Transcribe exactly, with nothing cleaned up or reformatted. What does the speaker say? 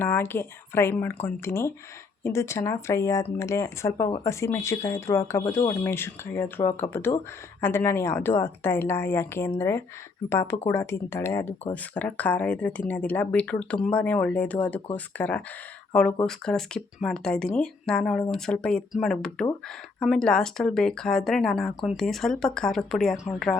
ಚೆನ್ನಾಗಿ ಫ್ರೈ ಮಾಡ್ಕೊತೀನಿ. ಇದು ಚೆನ್ನಾಗಿ ಫ್ರೈ ಆದಮೇಲೆ ಸ್ವಲ್ಪ ಹಸಿಮೆಣ್ಸಿನ್ಕಾಯಿ ಆದರೂ ಹಾಕೋಬೋದು, ಒಣಮೆಣ್ಸಿನ್ಕಾಯಿ ಆದರೂ ಹಾಕೋಬೋದು. ಆದರೆ ನಾನು ಯಾವುದೂ ಹಾಕ್ತಾಯಿಲ್ಲ, ಯಾಕೆ ಅಂದರೆ ಪಾಪು ಕೂಡ ತಿಂತಾಳೆ, ಅದಕ್ಕೋಸ್ಕರ. ಖಾರ ಇದ್ದರೆ ತಿನ್ನೋದಿಲ್ಲ. ಬೀಟ್ರೂಟ್ ತುಂಬಾ ಒಳ್ಳೆಯದು, ಅದಕ್ಕೋಸ್ಕರ ಅವಳಿಗೋಸ್ಕರ ಸ್ಕಿಪ್ ಮಾಡ್ತಾಯಿದ್ದೀನಿ ನಾನು. ಅವಳಿಗೊಂದು ಸ್ವಲ್ಪ ಎತ್ತು ಮಡಗ್ಬಿಟ್ಟು ಆಮೇಲೆ ಲಾಸ್ಟಲ್ಲಿ ಬೇಕಾದರೆ ನಾನು ಹಾಕ್ಕೊತೀನಿ. ಸ್ವಲ್ಪ ಖಾರದ ಪುಡಿ ಹಾಕ್ಕೊಂಡ್ರೆ.